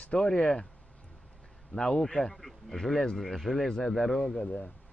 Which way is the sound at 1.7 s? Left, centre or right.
Centre.